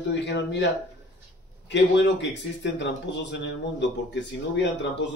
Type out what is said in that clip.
Dijeron, mira, qué bueno que existen tramposos en el mundo, porque si no hubieran tramposos